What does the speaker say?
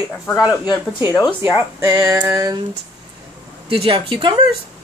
I forgot you had potatoes, yeah. And did you have cucumbers?